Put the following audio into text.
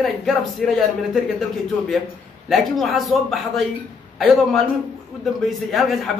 Inay garab siinayaan militariga dalka Etoobiya, laakiin waxaa soo baxday ayadoo maalmihii u dambeysay halkaas.